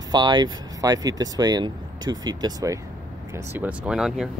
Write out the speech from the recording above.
5 feet this way and 2 feet this way. You can see what's going on here.